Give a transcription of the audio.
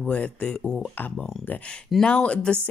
With Abongwe. Now the